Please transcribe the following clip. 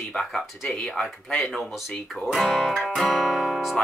Back up to D, I can play a normal C chord, slide